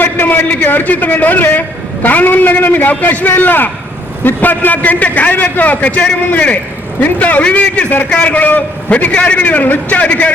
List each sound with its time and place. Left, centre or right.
0.0 s a man's voice: left